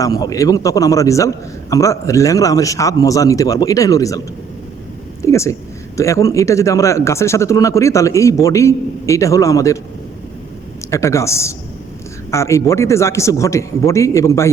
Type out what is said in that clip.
আম হবে এবং তখন আমরা রেজাল্ট, আমরা ল্যাংড়া আমের স্বাদ মজা নিতে পারবো। এটাই হলো রেজাল্ট, ঠিক আছে? তো এখন এটা যদি আমরা গাছের সাথে তুলনা করি, তাহলে এই বডি, এইটা হলো আমাদের একটা গাছ, আর এই বডিতে যা কিছু ঘটে, বডি এবং বাহিরে।